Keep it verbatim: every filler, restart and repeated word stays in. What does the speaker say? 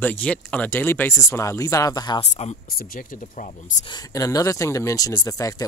But yet, on a daily basis, when I leave out of the house, I'm subjected to problems. And another thing to mention is the fact that